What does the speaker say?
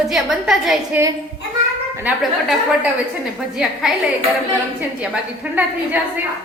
ભજીયા બનતા જાય છે અને આપણે ફટાફટ હવે છે ને ભજીયા ખાઈ લઈએ. ગરમ ગરમ છે ને ત્યાં, બાકી ઠંડા થઈ જશે.